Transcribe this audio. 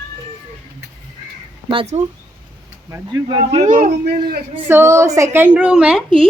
बाजू. So second room आहे ही.